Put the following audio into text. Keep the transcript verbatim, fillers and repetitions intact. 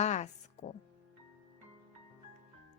Казку.